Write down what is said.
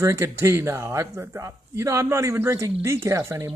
Drinking tea now. I'm not even drinking decaf anymore.